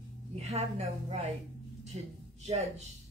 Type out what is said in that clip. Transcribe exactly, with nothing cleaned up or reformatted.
You have no right to judge.